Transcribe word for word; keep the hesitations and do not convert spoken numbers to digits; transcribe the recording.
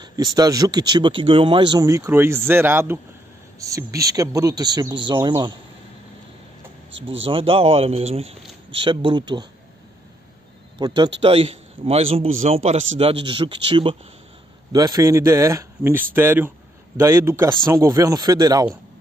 Está Juquitiba, que ganhou mais um micro aí zerado. Esse bicho que é bruto, esse busão, hein, mano? Esse busão é da hora mesmo, hein? O bicho é bruto. Portanto, tá aí. Mais um busão para a cidade de Juquitiba, do F N D E, Ministério da Educação, Governo Federal.